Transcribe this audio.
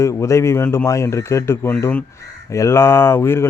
உதவி வேண்டுமா என்று கேட்டுக்கொண்டும் எல்லா உயிர்கள்.